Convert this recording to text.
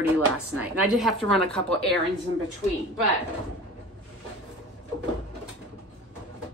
Last night. And I did have to run a couple errands in between, but